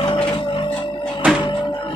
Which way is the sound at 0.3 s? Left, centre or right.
Left.